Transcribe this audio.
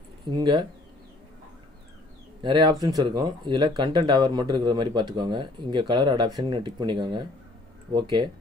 இங்கே நிறைய ஆப்ஷன்ஸ் இருக்கும். இதில் கண்டென்ட் அவர் மட்டும் இருக்கிற மாதிரி பார்த்துக்கோங்க. இங்கே colour adoption tick பண்ணிக்கோங்க. ஓகே.